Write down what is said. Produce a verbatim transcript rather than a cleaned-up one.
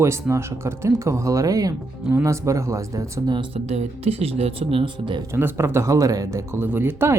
Ось наша картинка в галереї, вона збереглась дев'ятсот дев'яносто дев'ять тисяч дев'ятсот дев'яносто дев'ять. У нас, правда, галерея деколи вилітає.